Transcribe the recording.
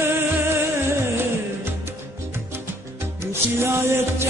ઋષિયાએ.